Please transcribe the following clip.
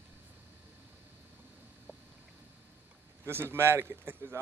This is Madaket.